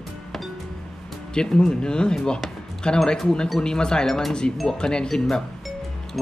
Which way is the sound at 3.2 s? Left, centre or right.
Centre.